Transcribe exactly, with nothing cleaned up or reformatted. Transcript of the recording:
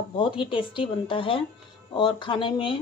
बहुत ही टेस्टी बनता है और खाने में।